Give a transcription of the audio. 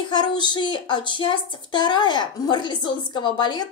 Хорошие, а часть вторая марлезонского балета.